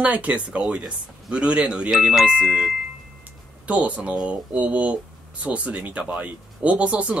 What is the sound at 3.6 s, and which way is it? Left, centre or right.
Speech, centre.